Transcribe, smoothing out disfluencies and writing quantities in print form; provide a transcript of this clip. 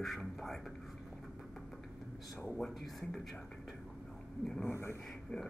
Pipe. So what do you think of chapter 2? You know, like.